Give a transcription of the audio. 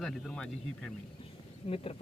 झाली तर माझी ही फॅमिली. मित्र.